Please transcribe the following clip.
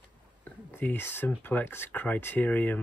The simplex criterium